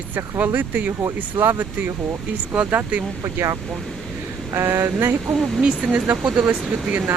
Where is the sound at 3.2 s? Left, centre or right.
Right.